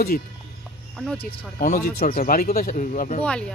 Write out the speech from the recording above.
অনজিৎ সরকার। অনজিৎ সরকার, বাড়ি কোথায় আপনার? বোয়ালিয়া।